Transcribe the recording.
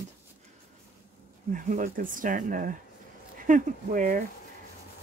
Look, it's starting to wear.